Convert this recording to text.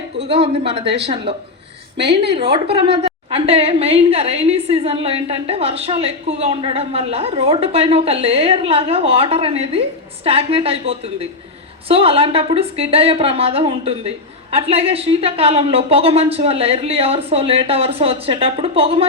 ఎక్కువగా ఉంది మన దేశంలో. మెయిన్ ఈ రోడ్డు ప్రమాదం అంటే మెయిన్గా రైనీ సీజన్లో ఏంటంటే వర్షాలు ఎక్కువగా ఉండడం వల్ల రోడ్డు పైన ఒక లేయర్ లాగా వాటర్ అనేది స్టాగ్నేట్ అయిపోతుంది. సో అలాంటప్పుడు స్కిడ్ అయ్యే ప్రమాదం ఉంటుంది. అట్లాగే శీతాకాలంలో పొగమంచు వల్ల early hours late hours వచ్చేటప్పుడు పొగమంచు.